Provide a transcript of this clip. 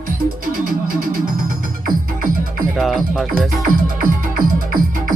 এটা first batch.